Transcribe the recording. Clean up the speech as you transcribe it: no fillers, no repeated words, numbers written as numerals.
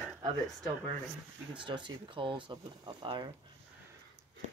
Of it still burning. You can still see the coals of the fire.